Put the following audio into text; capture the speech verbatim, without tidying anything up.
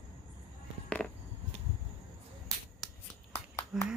Wow.